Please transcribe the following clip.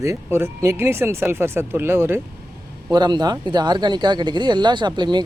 ஒரு magnesium sulphur சத்துள்ள ஒரு உரம் தான் இது. ஆர்கானிக்காக கிடைக்குது, எல்லா ஷாப்லேயுமே.